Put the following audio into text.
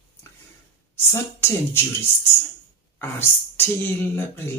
Certain jurists are still